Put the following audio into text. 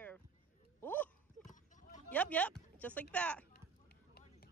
Ooh. Yep, yep. Just like that.